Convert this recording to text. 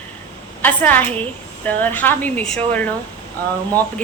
असं आहे. तर हा मी मिशोवरनं मॉप.